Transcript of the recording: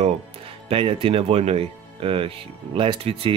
Penjati na vojnoj lestvici.